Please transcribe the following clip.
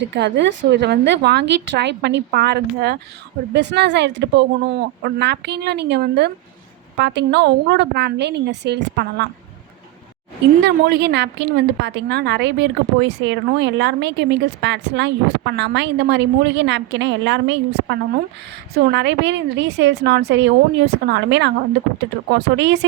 இருக்காது. ஸோ இதை வந்து வாங்கி ட்ரை பண்ணி பாருங்கள். ஒரு பிஸ்னஸாக எடுத்துகிட்டு போகணும். ஒரு நாப்கினில் நீங்கள் வந்து பார்த்திங்கன்னா உங்களோட ப்ராண்ட்லேயே நீங்கள் சேல்ஸ் பண்ணலாம். இந்த மூலிகை நாப்கின் வந்து பார்த்திங்கன்னா நிறைய பேருக்கு போய் சேரணும். எல்லாருமே கெமிக்கல்ஸ் பேட்ஸ்லாம் யூஸ் பண்ணாமல் இந்த மாதிரி மூலிகை நாப்கினை எல்லாருமே யூஸ் பண்ணணும். ஸோ நிறைய பேர் இந்த ரீசேல்ஸ்னாலும் சரி, ஓன் யூஸுக்குனாலுமே நாங்கள் வந்து கொடுத்துட்ருக்கோம். ஸோ.